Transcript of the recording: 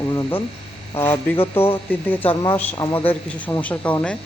অভিনন্দন। বিগত 3 থেকে 4 মাস আমাদের কিছু সমস্যার কারণে।